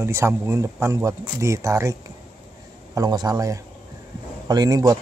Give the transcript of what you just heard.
Disambungin depan buat ditarik kalau nggak salah ya. Kalau ini buat